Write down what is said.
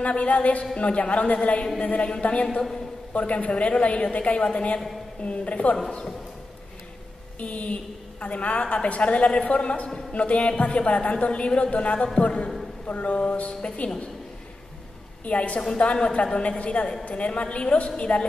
Navidades nos llamaron desde el ayuntamiento porque en febrero la biblioteca iba a tener reformas. Y además, a pesar de las reformas, no tenía espacio para tantos libros donados por los vecinos. Y ahí se juntaban nuestras dos necesidades, tener más libros y darle